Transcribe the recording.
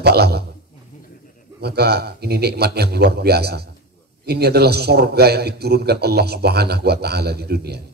Pak Lahut. Maka ini nikmat yang luar biasa. Ini adalah sorga yang diturunkan Allah Subhanahu wa Ta'ala di dunia.